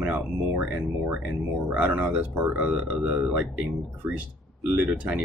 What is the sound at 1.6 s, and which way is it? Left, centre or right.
Speech, right.